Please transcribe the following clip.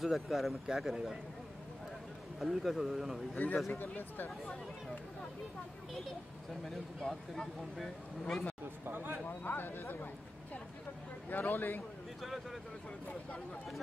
धक्का आ रहा है, मैं क्या करेगा? हल्का सा उधर ना भाई, हल्का सा। सर मैंने उनसे बात करी थी फोन पे। या रोलिंग। चलो चलो चलो चलो चलो।